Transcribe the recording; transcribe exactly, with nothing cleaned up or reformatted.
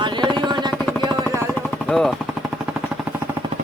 જો.